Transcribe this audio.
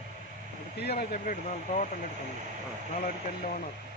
അത് ക്ലിയർ ആയിട്ട് എവിടെ ഇടും? നാളെ ടോട്ടൽ എടുക്കണം. നാളെ അവർക്ക് എല്ലാം ഓണാക്കും.